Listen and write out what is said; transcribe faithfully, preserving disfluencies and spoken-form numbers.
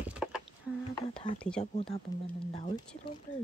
하나하나 다 뒤져보다 보면은 나올지도 몰라.